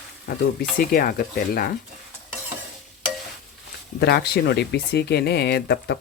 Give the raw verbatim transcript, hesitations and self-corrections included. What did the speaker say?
ಅದು ಬಿಸಿಗೆ ಆಗುತ್ತೆಲ್ಲ. ದ್ರಾಕ್ಷಿ ನೋಡಿ, ಬಿಸಿಗೇನೆ ದಪ್ಪ.